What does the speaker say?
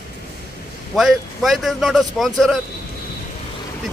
Why there is not a sponsor?